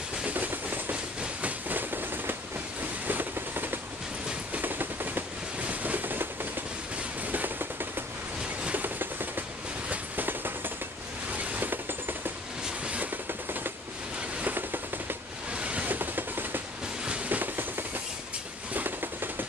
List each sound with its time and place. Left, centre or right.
0.2 s train: right
3.1 s vehicle: right
4.6 s train: right
5.6 s boat: right
7.2 s vehicle: right
8.7 s train: right
12.6 s train: right
14.4 s a sound: right
15.5 s a sound: right
15.9 s train: right
17.3 s a sound: right